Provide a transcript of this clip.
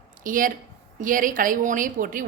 இயரை களைவோனே போற்றி.